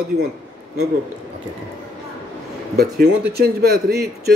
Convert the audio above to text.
You want, no problem. Okay. But he want to change battery.